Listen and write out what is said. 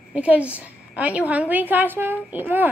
Because, aren't you hungry, Cosmo? Eat more.